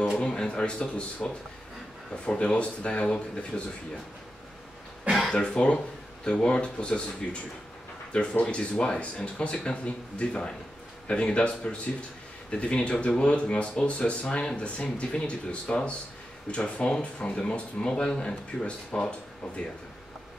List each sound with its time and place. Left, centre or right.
0.2 s speech: left
5.3 s speech: left
7.2 s speech: centre
8.1 s speech: left